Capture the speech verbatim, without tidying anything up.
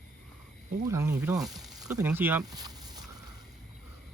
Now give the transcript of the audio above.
โอ้หลังนี้พี่น้องคือเป็นยังซี่ครับ